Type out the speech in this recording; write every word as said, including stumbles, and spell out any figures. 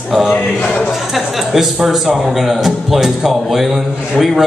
Um, this first song we're gonna play is called Waylon. We wrote.